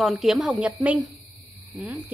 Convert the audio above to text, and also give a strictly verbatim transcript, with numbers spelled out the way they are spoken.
Còn kiếm Hồng Nhật Minh. Ừ.